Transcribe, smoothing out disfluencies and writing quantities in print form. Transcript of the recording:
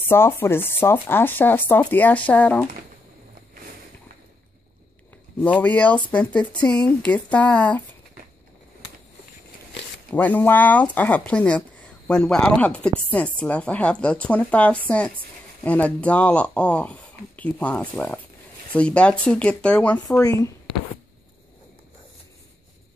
Soft, what is soft eyeshadow? Softy eyeshadow. L'Oreal, spend 15, get 5. Wet n Wild, I have plenty of Wet n Wild. I don't have the 50 cents left. I have the 25 cents and $1 off coupons left. So you buy two, get third one free.